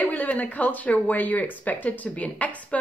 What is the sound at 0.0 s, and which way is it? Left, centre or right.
Speech, left.